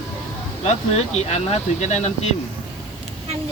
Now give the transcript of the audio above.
แล้วซื้อกี่อันนะถึงจะได้น้ำจิ้ม อัน